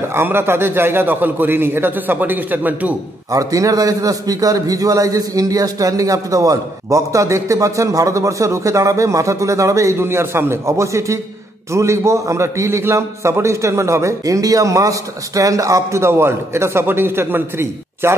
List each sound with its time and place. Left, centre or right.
0.1 s a man's voice: right
3.3 s a man's voice: right